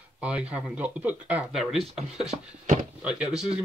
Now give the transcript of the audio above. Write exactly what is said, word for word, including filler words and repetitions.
I haven't got the book. Ah, there it is. Right, yeah, this is